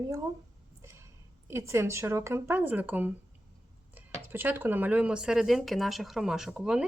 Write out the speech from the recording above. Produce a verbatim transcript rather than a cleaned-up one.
Його. І цим широким пензликом спочатку намалюємо серединки наших ромашок. Вони